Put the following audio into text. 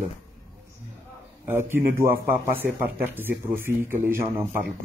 Qui ne doivent pas passer par pertes et profits, que les gens n'en parlent plus.